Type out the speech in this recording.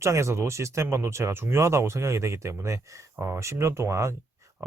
입장에서도 시스템 반도체가 중요하다고 생각이 되기 때문에 10년 동안